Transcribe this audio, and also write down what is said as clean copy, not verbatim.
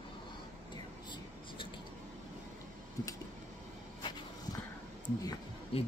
There he is. Look at him. Look at him. Yeah.